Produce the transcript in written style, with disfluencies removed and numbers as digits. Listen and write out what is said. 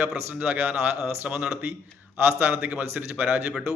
പ്രസിഡന്റാകാൻ ശ്രമം നടത്തി, ആ സ്ഥാനത്തേക്ക് മത്സരിച്ച് പരാജയപ്പെട്ടു.